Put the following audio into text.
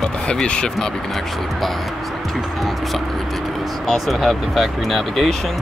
About the heaviest shift knob you can actually buy. It's like 2 pounds or something ridiculous. Also have the factory navigation.